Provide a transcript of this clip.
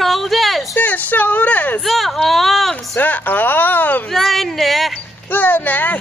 Shoulders. The shoulders. The arms. The arms. The neck. The neck.